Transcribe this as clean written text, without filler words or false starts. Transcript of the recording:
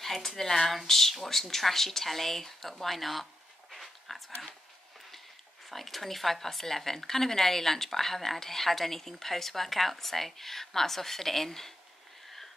Head to the lounge, watch some trashy telly, but why not? As well. It's like 25 past 11, kind of an early lunch, but I haven't had anything post-workout, so might as well fit it in.